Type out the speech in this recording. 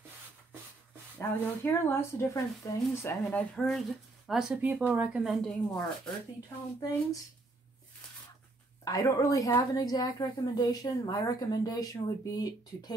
Now you'll hear lots of different things. I mean, I've heard lots of people recommending more earthy tone things. I don't really have an exact recommendation. My recommendation would be to take